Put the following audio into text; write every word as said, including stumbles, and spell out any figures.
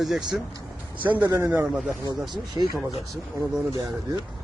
Geleceksin. Sen de benim yanıma dahil olacaksın. Şehit olacaksın. Onu da onu beyan ediyor.